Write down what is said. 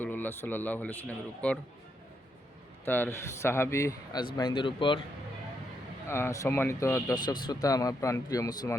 রাসূলুল্লাহ সাল্লাল্লাহু আলাইহি সাল্লামের উপর, তার সাহাবী আজমাইনদের উপর। সম্মানিত দর্শক শ্রোতা, আমার প্রাণপ্রিয় মুসলমান।